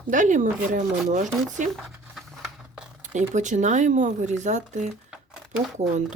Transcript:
Далі ми беремо ножниці і починаємо вирізати по контуру.